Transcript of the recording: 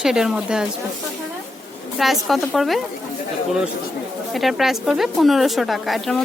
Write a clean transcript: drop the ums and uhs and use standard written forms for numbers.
শেডের মধ্যে আসবে। প্রাইস কত পড়বে? 1500। এটার প্রাইস পড়বে 1500 টাকা। এটার মধ্যে।